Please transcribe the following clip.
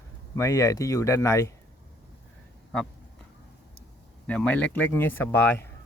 ไม้ใหญ่ที่อยู่ด้านใน ครับ เนี่ยไม้เล็กๆนี้สบาย